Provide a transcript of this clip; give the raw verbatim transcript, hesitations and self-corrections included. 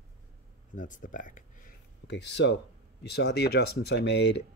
And that's the back. Okay, so you saw the adjustments I made.